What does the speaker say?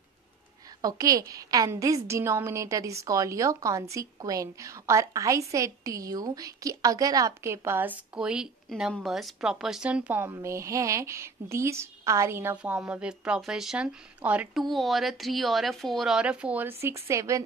Okay, and this denominator is called your consequent. और I said to you कि अगर आपके पास कोई numbers proportion form में हैं, these are in a form of a proportion, और 2 और 3 और 4 और 4 6 7।